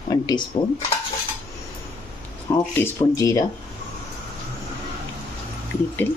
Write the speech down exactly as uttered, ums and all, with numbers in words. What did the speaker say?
One teaspoon, half teaspoon jeera, little.